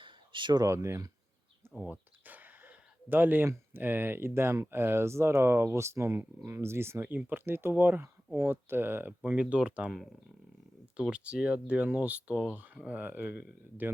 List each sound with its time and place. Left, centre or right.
0.0 s a sound: right
0.6 s speech: right
1.9 s a sound: right
3.7 s speech: right
9.9 s speech: centre
10.9 s speech: centre